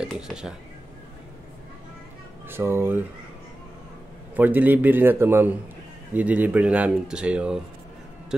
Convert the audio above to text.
Settings na siya. So, for delivery na to, ma'am. Di-deliver na namin to sa'yo.